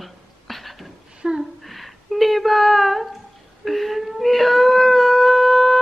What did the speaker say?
Niba.